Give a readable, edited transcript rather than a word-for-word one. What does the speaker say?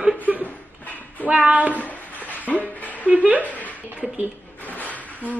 Wow. Cookie.